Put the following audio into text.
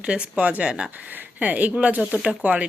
Dress পাওয়া যায় না। হ্যাঁ, এগুলা যতটা কোয়ালিটি।